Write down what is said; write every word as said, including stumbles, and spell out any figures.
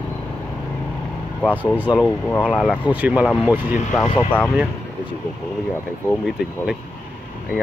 Qua số Zalo của hotline là không chín ba năm một chín chín tám sáu tám nhé. Địa chỉ của Phố Vinh ở thành phố Mỹ, tỉnh Quảng Ninh. Anh